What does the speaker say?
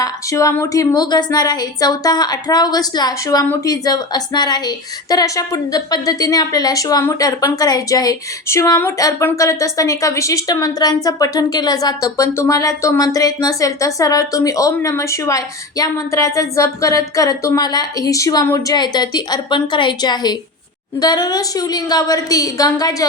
शिवामुठी मूग असणार आहे. चौथा हा 18 ऑगस्टला शिवामुठी जव असणार आहे. तर अशा पद्धतीने आपल्याला शिवामूठ अर्पण करायची आहे. शिवामूठ अर्पण करत असताना एका विशिष्ट मंत्रांचं पठण केलं जातं, पण तुम्हाला तो मंत्र येत नसेल तर सरळ तुम्ही ओम नमः शिवाय या मंत्राचा जप करत करत तुम्हाला ही शिवामूठ जी आहे तर ती अर्पण करायची आहे. दररोज शिवलिंगावरती गंगाजल.